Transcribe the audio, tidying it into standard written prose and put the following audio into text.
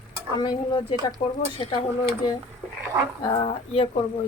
আমি হলো যেটা করব সেটা হলো যে ইয়ে করব।